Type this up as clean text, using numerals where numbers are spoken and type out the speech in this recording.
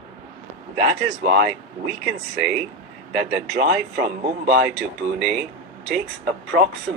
That is why we can say that the drive from Mumbai to Pune takes approximately